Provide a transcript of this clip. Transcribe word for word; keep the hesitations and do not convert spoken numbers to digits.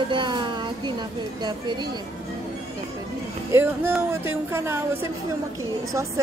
Da, aqui na da feirinha? Da feirinha? Eu não, eu tenho um canal, eu sempre filmo aqui. Eu sou a